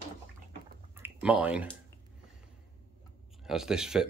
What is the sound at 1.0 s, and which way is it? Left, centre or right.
Clicking, centre.